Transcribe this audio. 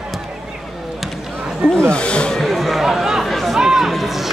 Oula.